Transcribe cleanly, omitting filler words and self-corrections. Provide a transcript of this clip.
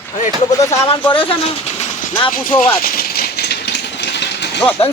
અને એટલો બધો સામાન ભર્યો છે ને, ના પૂછો વાત. રોધન.